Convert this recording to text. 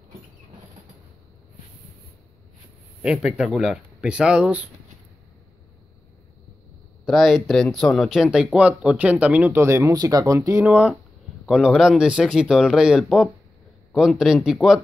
Espectacular. Pesados. Trae, son 84, 80 minutos de música continua con los grandes éxitos del rey del pop, con 34.